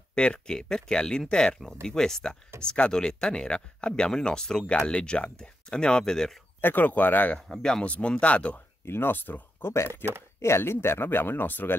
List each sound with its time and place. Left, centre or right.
0.1 s speech: left
4.6 s speech: left
6.6 s speech: left
7.8 s speech: left
8.8 s speech: left
9.6 s speech: left
10.6 s speech: left